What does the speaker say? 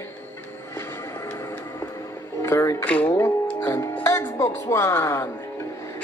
Very cool. And Xbox One!